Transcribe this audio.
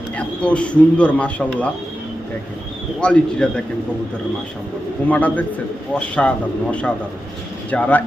এত সুন্দর মাশাল্লাহ। দেখেন কোয়ালিটিটা দেখেন কবুতরের মাশাল্লাহ, কোমাটা দেখছেন অসাধারণ অসাধারণ। যারা